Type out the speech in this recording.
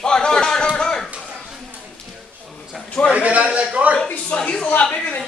Hard, hard, hard, hard, hard. Troy, get out of that guard. Don't be slow. He's a lot bigger than